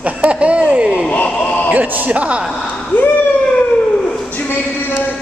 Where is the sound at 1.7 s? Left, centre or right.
Right.